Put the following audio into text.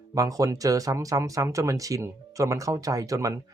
บางคนเจอซ้ำๆๆจนมันชิน จนมันเข้าใจจนมัน